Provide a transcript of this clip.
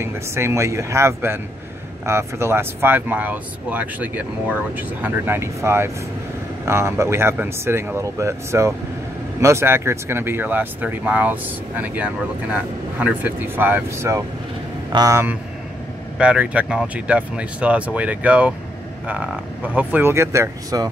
The same way you have been for the last 5 miles, we'll actually get more, which is 195. But we have been sitting a little bit. So most accurate is going to be your last 30 miles. And again, we're looking at 155. So battery technology definitely still has a way to go, but hopefully we'll get there. So.